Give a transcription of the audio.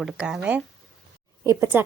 കൊടുക്കാവേ. ഇപ്പം.